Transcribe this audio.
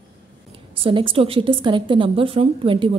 So next worksheet is connect the number from 21.